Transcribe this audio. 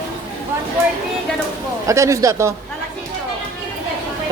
140, ganun po. Ate, ano isda to? Talakito.